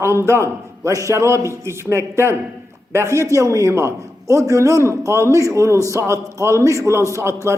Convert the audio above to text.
Taamdan ve şerabi içmekten bekiyet yevmihima o günün kalmış olan saatleri.